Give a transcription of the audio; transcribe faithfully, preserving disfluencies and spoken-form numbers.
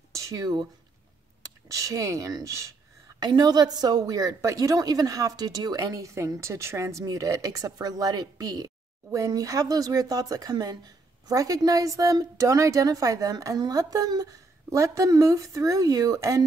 to change. I know that's so weird, but you don't even have to do anything to transmute it except for let it be. When you have those weird thoughts that come in, recognize them, don't identify them, and let them let them move through you and